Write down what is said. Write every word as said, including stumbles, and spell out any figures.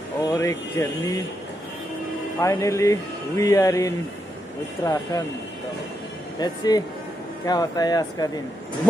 और एक journey, finally we are in Uttarakhand. तो let's see क्या होता है आज का दिन।